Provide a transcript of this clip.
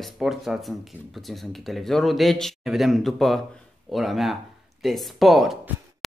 Sport, stați puțin să închid televizorul, deci ne vedem după ora mea de sport.